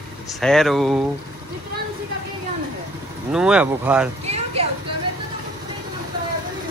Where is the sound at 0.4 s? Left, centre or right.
Centre.